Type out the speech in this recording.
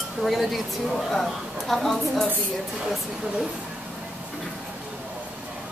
We're going to do half ounce of the Antigua Sweet Vermouth.